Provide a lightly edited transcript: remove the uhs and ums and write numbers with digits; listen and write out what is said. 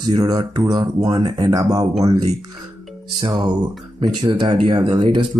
0.2.1 and above only. So make sure that you have the latest